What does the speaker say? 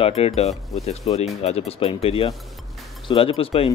Started with exploring Rajapushpa Imperia. So Rajapushpa